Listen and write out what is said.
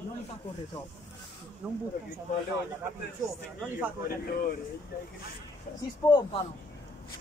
Non li fa correre troppo. Non butta la palla, capito? Non li fa correre. Si spompano.